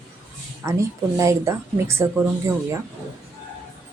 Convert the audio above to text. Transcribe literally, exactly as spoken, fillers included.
आणि पुन्हा एकदा मिक्स करून घेऊया.